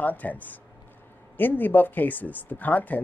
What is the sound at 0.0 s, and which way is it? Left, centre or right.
Speech, left.